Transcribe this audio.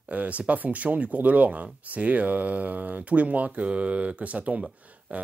C'est pas fonction du cours de l'or, là, hein. C'est tous les mois que ça tombe.